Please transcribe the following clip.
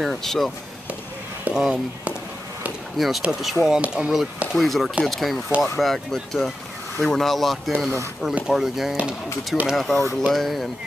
So, you know, it's tough to swallow. I'm really pleased that our kids came and fought back, but they were not locked in the early part of the game. It was a 2.5-hour delay, and